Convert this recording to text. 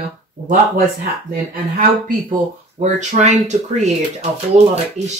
What was happening and how people were trying to create a whole lot of issues.